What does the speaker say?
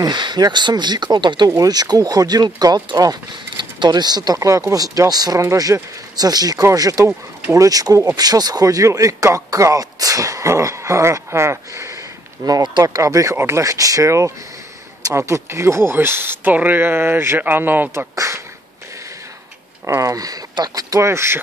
Jak jsem říkal, tak tou uličkou chodil kat a tady se takhle jako dělá sranda, že se říká, že tou uličkou občas chodil i kakat. No tak abych odlehčil a tu tíhu historie, že ano, tak to je všechno.